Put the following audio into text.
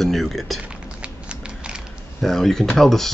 The Nugget. Now you can tell this